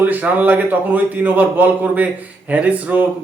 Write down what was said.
Run লাগে, তখন ওই 3 ওভার বল করবে হ্যারিস রৌফ।